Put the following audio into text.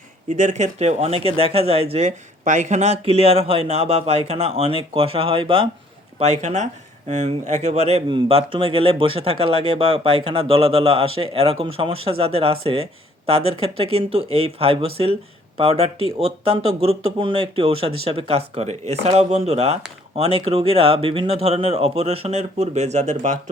এদের ক্ষেত্রে অনেকে দেখা যায় যে পায়খানা ক্লিয়ার হয় না বা পায়খানা অনেক কষা হয় বা পায়খানা একেবারে বাথরুমে গেলে বসে থাকা লাগে বা পায়খানা দলা দলা আসে, এরকম সমস্যা যাদের আছে তাদের ক্ষেত্রে কিন্তু এই ফাইবোসিল পাউডারটি অত্যন্ত গুরুত্বপূর্ণ একটি ঔষধ হিসাবে কাজ করে। এছাড়াও বন্ধুরা, অনেক রোগীরা বিভিন্ন ধরনের অপারেশনের পূর্বে যাদের বাথরুম